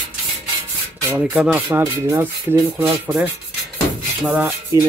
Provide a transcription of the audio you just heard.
তখন এখানে আপনার green house clean করার পরে আপনারা ইন।